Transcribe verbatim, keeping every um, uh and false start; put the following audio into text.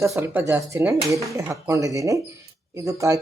ಸ್ವಲ್ಪ ಜಾಸ್ತಿನೇ ಈರುಳ್ಳಿ ಹಾಕ್ಕೊಂಡಿದ್ದೀನಿ. ಇದು ಕಾಯಿ.